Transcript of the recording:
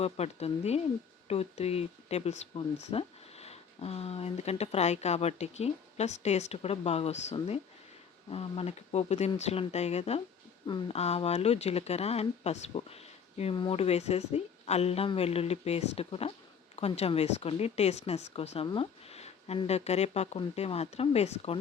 పడుతుంది, 2-3 table spoons. ఎందుకంటే fry కాబట్టికి, plus taste కూడా బాగా వస్తుంది. మనకి పోపు దినుసులు ఉంటాయి కదా, ఆవాలు, జీలకర్ర అండ్ పసుపు, ఇవి మూడు వేసేసి అల్లం వెల్లుల్లి పేస్ట్ కూడా కొంచెం వేసుకోండి టేస్ట్నెస్ కోసము. అండ్ కరివేపాకు ఉంటే మాత్రం వేసుకోండి.